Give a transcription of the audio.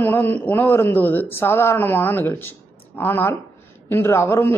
உணவருந்துவது சாதாரணமான நிகழ்ச்சி. ஆனால் இன்று அவரும்